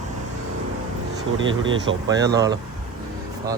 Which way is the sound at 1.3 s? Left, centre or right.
Right.